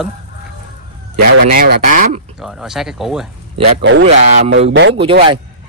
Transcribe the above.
Dạ hoành eo là 8. Rồi đo sát cái cũ rồi. Dạ cũ là 14 cô chú ơi.